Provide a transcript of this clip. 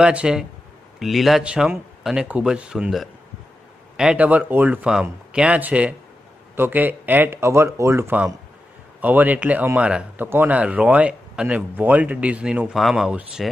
છે? લીલાછમ અને ખૂબ જ સુંદર. At our old farm. ક્યાં છે? તો કે at our old farm. Our એટલે અમારા, તો કોના? રોય અને વોલ્ટ ડિઝનીનું ફાર્મ હાઉસ છે.